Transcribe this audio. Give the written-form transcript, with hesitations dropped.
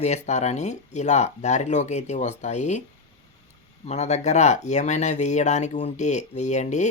వేస్తారని ఇలా దారిలోకి అయితే వస్తాయి. మన దగ్గర ఏమైనా వేయడానికి ఉంటే వేయండి.